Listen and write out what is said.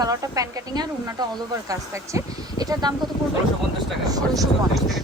সালোয়ারটা pan cutting আর ওড়নাটা all over কাজ থাকছে। এটার দাম কত পড়বে? 1650 টাকা। 1650।